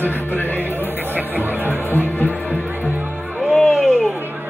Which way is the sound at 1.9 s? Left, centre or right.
Left.